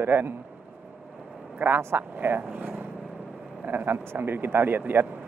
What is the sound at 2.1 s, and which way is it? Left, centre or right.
Speech, right.